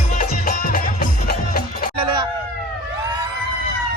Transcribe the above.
आपल्याला.